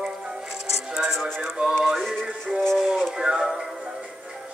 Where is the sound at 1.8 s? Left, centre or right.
Centre.